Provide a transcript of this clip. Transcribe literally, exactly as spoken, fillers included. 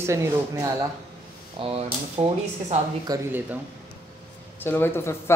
से नहीं रोकने वाला, और मैं फोर्टीज़ के साथ भी कर ही लेता हूँ। चलो भाई, तो फिर।